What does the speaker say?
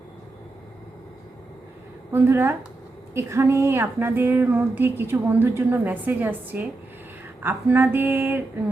বন্ধুরা, এখানে আপনাদের মধ্যে কিছু বন্ধুর জন্য মেসেজ আসছে। আপনাদের